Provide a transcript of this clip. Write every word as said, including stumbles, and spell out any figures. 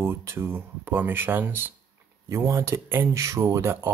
Go to permissions. You want to ensure that